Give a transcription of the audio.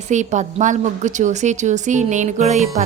ఈ పద్మాల ముగ్గు చూసి చూసి నేను కూడా ఈ